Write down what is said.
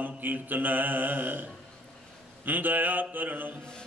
کیرتنے۔ دیا کرن۔